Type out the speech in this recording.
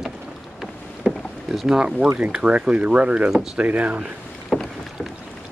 Is not working correctly. The rudder doesn't stay down.